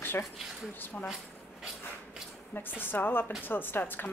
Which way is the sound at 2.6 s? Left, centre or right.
Left.